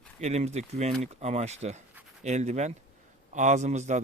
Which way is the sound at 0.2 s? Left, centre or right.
Right.